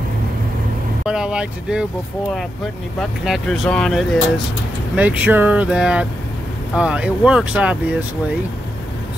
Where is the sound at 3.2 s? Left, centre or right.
Centre.